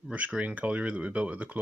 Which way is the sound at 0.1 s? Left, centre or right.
Centre.